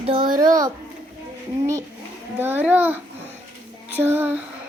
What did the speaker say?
દરો.